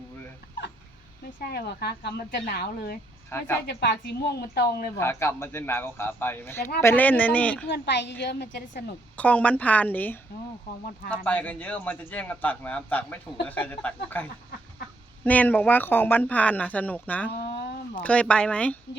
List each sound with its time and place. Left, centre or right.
1.4 s speech: left
3.2 s speech: centre
3.7 s speech: left
4.9 s speech: centre
7.7 s speech: left
9.1 s speech: centre
17.4 s a sound: left
18.0 s speech: centre